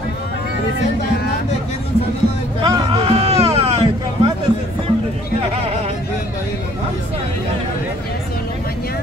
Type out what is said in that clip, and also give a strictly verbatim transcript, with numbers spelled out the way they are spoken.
Griselda Hernández quiere un saludo del ¡Ay, calmate, sensible! Solo mañana.